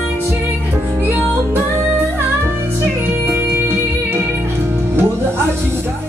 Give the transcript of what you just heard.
情，有满爱情。我的爱情该。